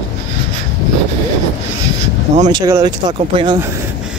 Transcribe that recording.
Normalmente a galera que tá acompanhando.